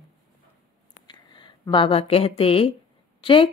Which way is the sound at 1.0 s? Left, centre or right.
Centre.